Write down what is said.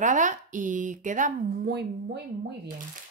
Y queda muy, muy, muy bien.